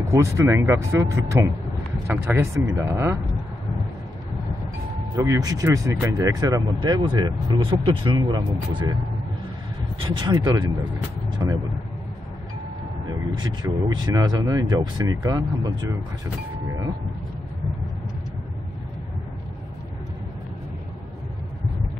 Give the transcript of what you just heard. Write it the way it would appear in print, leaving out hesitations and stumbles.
고스트 냉각수 2통 장착했습니다. 여기 60km 있으니까 이제 엑셀 한번 떼보세요. 그리고 속도 주는 걸 한번 보세요. 천천히 떨어진다고요, 전에보다. 여기 60km 여기 지나서는 이제 없으니까 한번 쭉 가셔도 되고요.